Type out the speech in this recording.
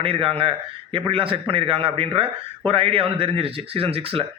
பண்ணியிருக்காங்க, எப்படிலாம் செட் பண்ணியிருக்காங்க அப்படின்ற ஒரு ஐடியா வந்து தெரிஞ்சிருச்சு சீசன் 6ல்.